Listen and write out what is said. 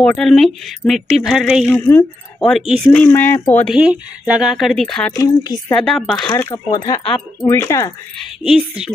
बोतल में मिट्टी भर रही हूँ और इसमें मैं पौधे लगाकर दिखाती हूँ कि सदाबहार का पौधा आप उल्टा इस।